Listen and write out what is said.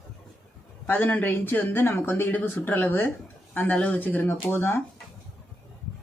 11.5 inch வந்து நமக்கு வந்து இடுப்பு சுற்றளவு, அந்த அளவு வச்சுக்கிறோங்க, போதும்.